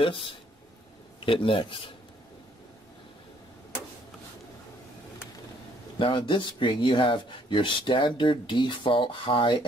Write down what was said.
This, hit next. Now on this screen you have your standard default high.